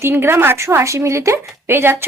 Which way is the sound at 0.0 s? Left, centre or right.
Right.